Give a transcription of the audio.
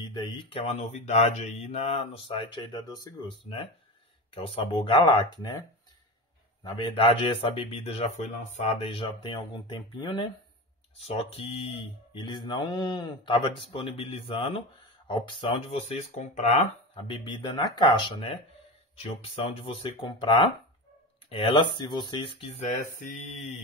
Aí, que é uma novidade aí no site aí da Doce Gosto, né? Que é o sabor Galak, né? Na verdade, essa bebida já foi lançada aí já tem algum tempinho, né? Só que eles não estavam disponibilizando a opção de vocês comprar a bebida na caixa, né? Tinha a opção de você comprar ela se vocês quisessem.